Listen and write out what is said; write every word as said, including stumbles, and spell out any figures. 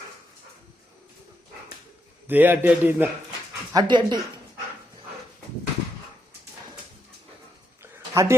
ദേ അടി അടി ഇന്ന് അടി അടി അടി.